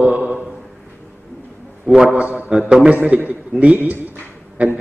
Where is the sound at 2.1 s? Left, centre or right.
Right.